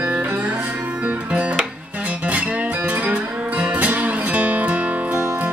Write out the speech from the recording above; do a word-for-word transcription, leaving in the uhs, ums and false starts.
(no speech)